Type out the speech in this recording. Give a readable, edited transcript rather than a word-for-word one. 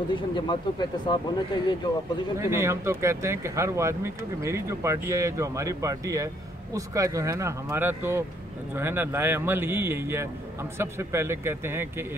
Opposition जमातों का एहतसाब होना चाहिए जो अपोजिशन? नहीं, हम तो कहते हैं कि हर वो आदमी, क्योंकि मेरी जो पार्टी है या जो हमारी पार्टी है उसका जो है ना, हमारा तो जो है ना लाए अमल ही यही है। हम सबसे पहले कहते हैं कि।